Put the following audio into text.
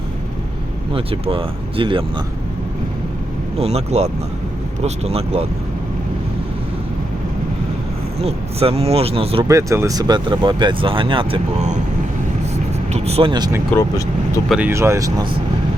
Ну, типа, дилемна. Ну, накладна. Просто накладна. Ну, це можна зробити, але себе треба опять заганяти, бо тут соняшник кропиш, то переїжджаєш на.